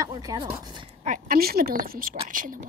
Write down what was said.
Work at all. Alright, I'm just gonna build it from scratch in the